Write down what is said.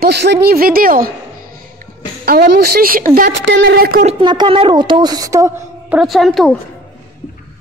Poslední video. Ale musíš dát ten rekord na kameru, to 100%.